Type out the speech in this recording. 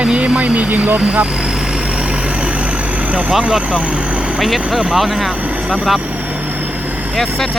นี้ไม่มียิงลมครับ เจ้าของรถต้องไปเฮ็ดเพิ่มเอานะฮะสำหรับ S